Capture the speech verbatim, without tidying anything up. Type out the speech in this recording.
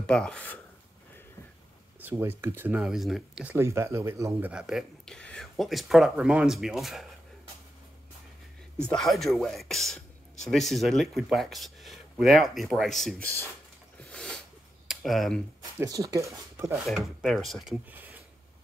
Buff. It's always good to know, isn't it? Let's leave that a little bit longer, that bit. What this product reminds me of is the Hydrowax. So this is a liquid wax without the abrasives. Um, let's just get put that there, there a second.